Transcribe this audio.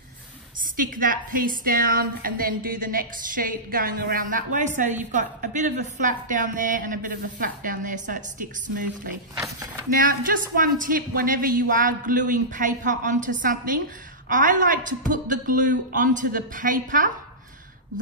Stick that piece down and then do the next sheet going around that way. So you've got a bit of a flap down there and a bit of a flap down there, so it sticks smoothly. Now, just one tip whenever you are gluing paper onto something, I like to put the glue onto the paper.